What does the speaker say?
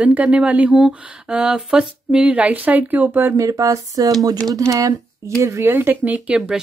करने वाली हूँ। फर्स्ट मेरी राइट साइड के ऊपर मेरे पास मौजूद हैं ये रियल टेक्निक के ब्रश।